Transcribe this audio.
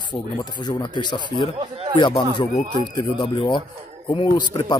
Botafogo, né? O Botafogo jogou na terça-feira, Cuiabá não jogou, teve o WO. Como se prepara?